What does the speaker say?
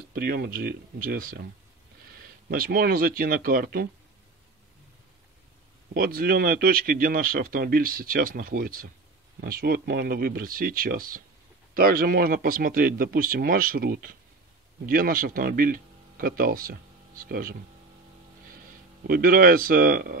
Приема GSM. Значит, можно зайти на карту. Вот зеленая точка, где наш автомобиль сейчас находится. Значит, вот можно выбрать сейчас. Также можно посмотреть, допустим, маршрут, где наш автомобиль катался, скажем. Выбирается.